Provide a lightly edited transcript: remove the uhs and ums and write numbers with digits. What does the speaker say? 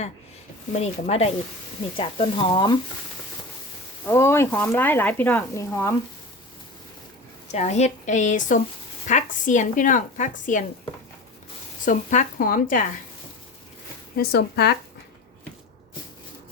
มื้อนี้ก็มาได้อีกนี่จ้ะต้นหอม โอ้ยหอมหลายหลายพี่น้องนี่หอม จะเฮ็ดไอ้สมผักเสียนพี่น้องผักเสียน สมผักหอมจ้ะ เฮ็ดสมผัก